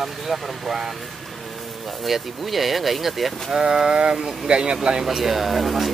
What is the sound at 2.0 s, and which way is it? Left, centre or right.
Speech, centre.